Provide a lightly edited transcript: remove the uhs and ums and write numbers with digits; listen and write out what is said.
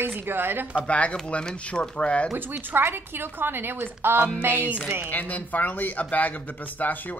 Crazy good. A bag of lemon shortbread. Which we tried at KetoCon and it was amazing. And then finally a bag of the pistachio